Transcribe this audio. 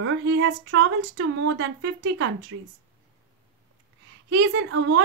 He has traveled to more than 50 countries. He is an award